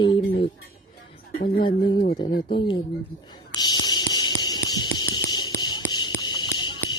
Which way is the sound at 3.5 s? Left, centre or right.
Centre.